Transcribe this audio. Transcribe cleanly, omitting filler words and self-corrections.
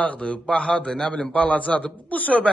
Bahadır, nə bilim, balacadır. Bu söhbət.